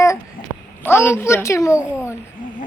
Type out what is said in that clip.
ও প্রচুর মোহন।